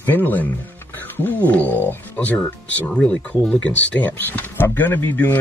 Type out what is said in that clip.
Finland. Cool. Those are some really cool looking stamps. I'm going to be doing